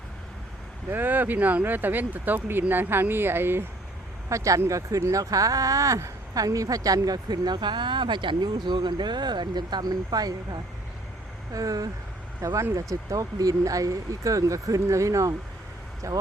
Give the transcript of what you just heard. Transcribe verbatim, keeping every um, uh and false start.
เด้อพี่น้องเด้อตะเว้นจะตกดินนะทางนี้ไอ้ พระจันทร์ก็ขึ้นแล้วค่ะ ทางนี้พระจันทร์ก็ขึ้นแล้วค่ะ พระจันทร์อยู่สูงกันเด้ออันจะตามมันไฟค่ะ เออแต่วันก็จะตกดินไอ้อีเกิ้งก็ขึ้นแล้วพี่น้อง